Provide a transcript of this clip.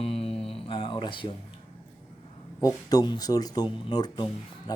Orasyon. Octum, Sultum, Nortum.